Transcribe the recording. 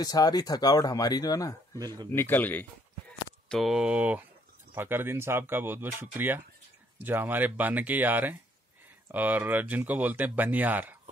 सारी थकावट हमारी जो है ना निकल गई। तो फखरुद्दीन साहब का बहुत बहुत शुक्रिया, जो हमारे बन के यार हैं और जिनको बोलते हैं बनियार।